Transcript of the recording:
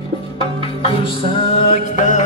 Ko'rishsak.